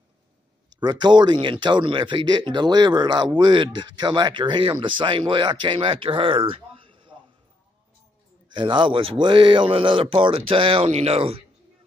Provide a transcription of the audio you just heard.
recording and told him if he didn't deliver it, I would come after him the same way I came after her. And I was way on another part of town, you know.